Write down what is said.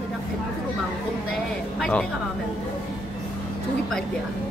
그냥 100% 망고인데 빨대가 마음에 안 들어. 조기 빨대야.